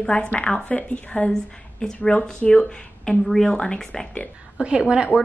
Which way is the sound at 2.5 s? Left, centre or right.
Centre.